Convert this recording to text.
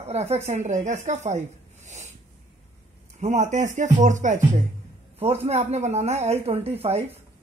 और FX and रहेगा इसका 5। हम आते हैं इसके फोर्थ पैच पे। फोर्थ में आपने बनाना है L25।